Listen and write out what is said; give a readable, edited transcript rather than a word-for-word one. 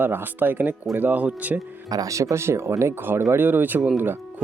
রাস্তা এখানে করে দেওয়া হচ্ছে। আর আশেপাশে অনেক ঘরবাড়িও রয়েছে বন্ধুরা।